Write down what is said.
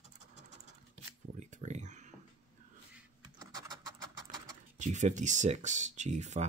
43. G56, G5.